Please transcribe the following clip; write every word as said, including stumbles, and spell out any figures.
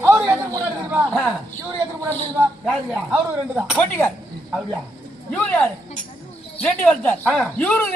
அவருக்கு எத்தனை பொண்டாட்டி தெரியுமா? இவருக்கு எத்தனை பொண்டாட்டி தெரியுமா? யாருயா? அவருக்கு ரெண்டு தான். கொட்டிக்கார். அப்படியா? இவர் யாரு? ரெட்டி வளர்த்தார். ஆ. இவரு.